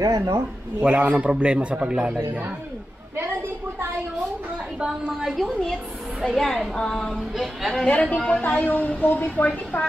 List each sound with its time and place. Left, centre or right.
0.0 s speech: right
0.7 s a man's voice: centre
3.2 s a sound: right
4.7 s a man's voice: centre
5.2 s a woman's voice: centre
7.8 s a woman's voice: centre